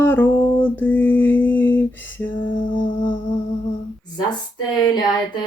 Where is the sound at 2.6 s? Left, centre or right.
Centre.